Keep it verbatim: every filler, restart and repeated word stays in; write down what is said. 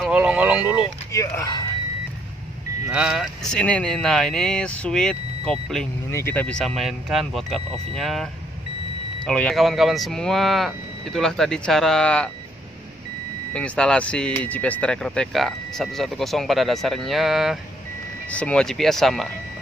Olong-olong dulu. Ya. Nah, sini nih. Nah, ini switch kopling. Ini kita bisa mainkan buat cut off-nya. Kalau yang kawan-kawan semua, itulah tadi cara menginstalasi G P S tracker T K satu satu nol. Pada dasarnya semua G P S sama.